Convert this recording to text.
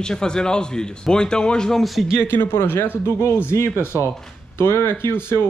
Gente vai fazer lá os vídeos. Bom, então hoje vamos seguir aqui no projeto do golzinho, pessoal. Tô eu aqui, o seu